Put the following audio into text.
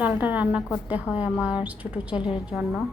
ডালটা রান্না করতে হয় আমার ছোটো ছেলের জন্য।